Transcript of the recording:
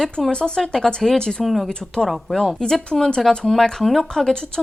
제품을 썼을 때가 제일 지속력이 좋더라고요. 이 제품은 제가 정말 강력하게 추천.